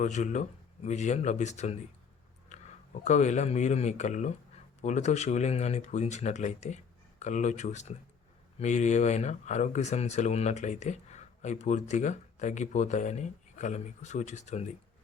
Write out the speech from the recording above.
రోజుల్లో విజయం లభిస్తుంది. ఒకవేళ మీరు మీ కలలో పూలతో శివలింగాన్ని పూజించినట్లయితే కలలో చూస్తుంది మీరు ఏవైనా ఆరోగ్య సమస్యలు ఉన్నట్లయితే అవి పూర్తిగా తగ్గిపోతాయని ఈ కల మీకు సూచిస్తుంది.